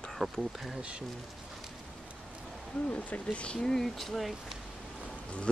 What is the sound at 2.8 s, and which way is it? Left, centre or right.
Speech, left.